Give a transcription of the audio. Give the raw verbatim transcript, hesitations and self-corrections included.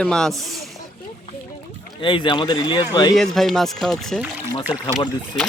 মাছ। এই যে আমাদের ইলিয়াস ভাই, ইলিয়াস ভাই মাছ খাওয়াচ্ছে, মাছের খাবার দিচ্ছে।